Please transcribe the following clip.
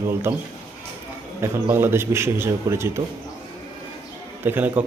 বলতাম, এখন বাংলাদেশ বিশ্ব হিসেবে পরিচিত। তো এখানে।